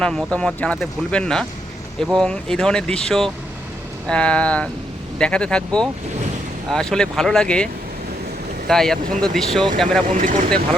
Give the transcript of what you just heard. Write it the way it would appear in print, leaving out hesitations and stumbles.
মতামত জানাতে ভুলবেন না এবং এই ধরনের দৃশ্য দেখাতে থাকবো। আসলে ভালো লাগে, তাই এত সুন্দর দৃশ্য ক্যামেরাবন্দি করতে ভালো।